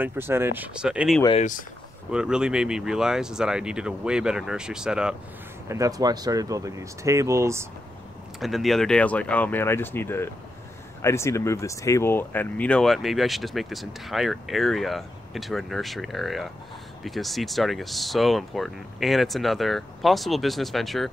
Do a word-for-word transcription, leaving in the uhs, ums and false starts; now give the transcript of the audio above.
Percentage. So anyways, what it really made me realize is that I needed a way better nursery setup, and that's why I started building these tables. And then the other day I was like, oh man, I just need to I just need to move this table, and you know what, maybe I should just make this entire area into a nursery area, because seed starting is so important, and it's another possible business venture.